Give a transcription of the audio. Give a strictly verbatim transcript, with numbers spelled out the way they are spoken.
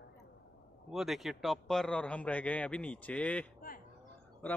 वो देखिए टॉप पर, और हम रह गए हैं अभी नीचे। और।